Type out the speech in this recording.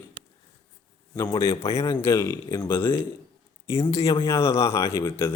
நம்முடைய பயணங்கள் என்பது இன்றியமையாததாக ஆகிவிட்டது.